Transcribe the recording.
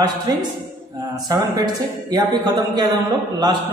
Strings 7 freight से यहाँ पे खत्म किया था हम लोग। लास्ट।